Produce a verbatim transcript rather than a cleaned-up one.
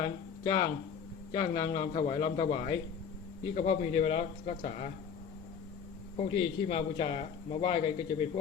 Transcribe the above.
จ้างจ้างนางรำถวายรำถวาย นี่ก็เพราะมีเทวดารักษา พวกที่ที่มาบูชามาไหว้กันก็จะเป็นพวก